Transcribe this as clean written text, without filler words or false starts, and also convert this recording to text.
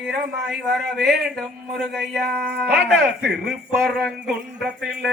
வீரமாய் வர வேண்டும் முருகையா. திருப்பரங்குன்றத்திலே.